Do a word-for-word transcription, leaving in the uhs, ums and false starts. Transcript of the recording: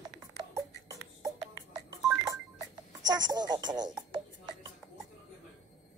Just leave it to me.